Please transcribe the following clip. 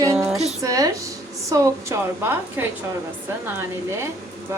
Kısır, soğuk çorba, köy çorbası, naneli.